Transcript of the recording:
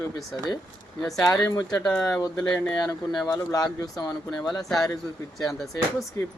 చూపిస్తుంది. ఇంకా శారీ ముచ్చట వద్దులేండి అనుకునే వాళ్ళు, బ్లాగ్ చూస్తాం అనుకునే వాళ్ళు శారీ చూపించేంతసేపు స్కిప్.